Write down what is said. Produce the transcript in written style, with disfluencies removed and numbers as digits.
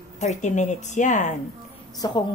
30 minutes yan. So, kung